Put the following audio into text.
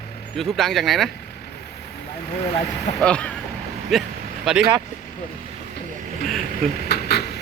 YouTube ดังจากไหนนะ หลายอำเภอหลาย เออเนี่ยสวัสดีครับ